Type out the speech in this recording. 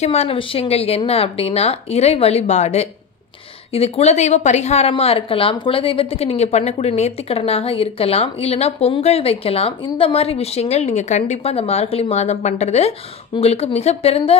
முக்கியமான விஷயங்கள் என்ன அப்படின்னா இறை வழிபாடு. இது குலதெய்வ பரிகாரமாக இருக்கலாம், குலதெய்வத்துக்கு நீங்கள் பண்ணக்கூடிய நேர்த்திக்கடனாக இருக்கலாம், இல்லைன்னா பொங்கல் வைக்கலாம். இந்த மாதிரி விஷயங்கள் நீங்கள் கண்டிப்பாக அந்த மார்கழி மாதம் பண்ணுறது உங்களுக்கு மிக பிறந்த.